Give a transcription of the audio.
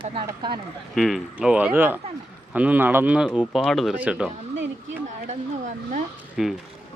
നടക്കാനുണ്ട്. ഓ, അത് അന്ന് നടന്ന് ഒരുപാട് തെറിച്ചട്ടോ. അന്ന് എനിക്ക് നടന്ന് വന്ന്.